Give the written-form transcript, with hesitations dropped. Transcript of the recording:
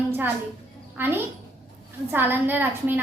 అని సాలందే లక్ష్మీ.